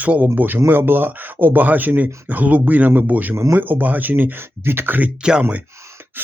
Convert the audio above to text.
Словом Божим, ми обагачені глибинами Божими, ми обагачені відкриттями.